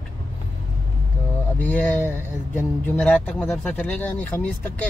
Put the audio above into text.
तो अभी ये जुमेरात तक मदरसा चलेगा, यानी खमीस तक के।